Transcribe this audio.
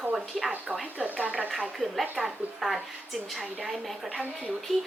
คนที่อาจก่อให้เกิดการระคายเคืองและการอุดตัน จึงใช้ได้แม้กระทั่งผิวที่